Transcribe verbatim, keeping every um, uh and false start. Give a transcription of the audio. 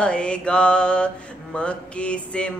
आएगा। मक्के से।